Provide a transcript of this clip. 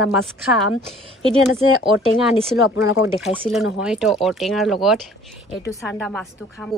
মাছ খাম। সেইদিনা যে ঔটেঙা আনিছিলোঁ, আপোনালোকক দেখাইছিলোঁ নহয়, তো ঔটেঙাৰ লগত এইটো চান্দা মাছটো খাম।